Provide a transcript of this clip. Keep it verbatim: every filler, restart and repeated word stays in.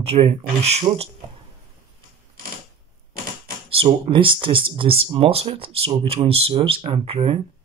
Drain we should. So let's test this MOSFET. So between source and drain.